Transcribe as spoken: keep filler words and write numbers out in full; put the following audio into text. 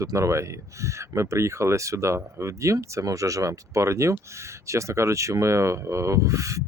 Тут в Норвегії. Ми приїхали сюди в дім, це ми вже живемо тут пару днів. Чесно кажучи, ми е, в